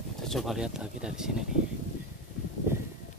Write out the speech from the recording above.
Kita coba lihat lagi dari sini nih.